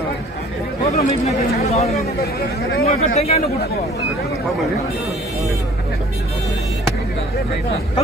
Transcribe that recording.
Programme అయిపోయినాక నువ్వు రావడం, నువ్వు ఎక్కడ టెంకాయ కొట్టుకో.